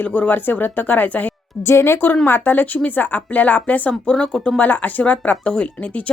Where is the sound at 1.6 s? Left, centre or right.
Left.